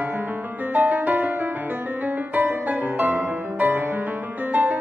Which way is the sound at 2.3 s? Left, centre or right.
Right.